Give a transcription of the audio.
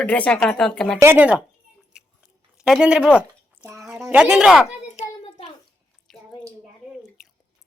Dress ಹೆಂಗೆ ಕಾಣತ್ತ ಅಂತ comment. ಎದ್ ನಿಂದ್ರು, ಎದ್ ನಿಂದ್ರಿ ಬ್ರೋ, ಎದ್ ನಿಂದ್ರು.